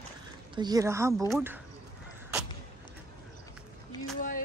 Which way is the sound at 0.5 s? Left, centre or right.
Centre.